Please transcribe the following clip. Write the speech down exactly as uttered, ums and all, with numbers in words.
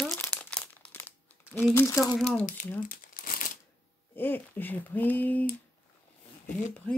Et il existe argent aussi. Hein. Et j'ai pris, j'ai pris.